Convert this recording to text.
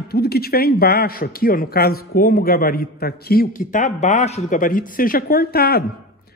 Tudo que tiver embaixo aqui, ó, no caso, como o gabarito tá aqui, o que tá abaixo do gabarito seja cortado.